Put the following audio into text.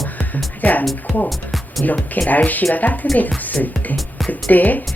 하지 않고 이렇게 날씨가 따뜻해졌을 때 그때.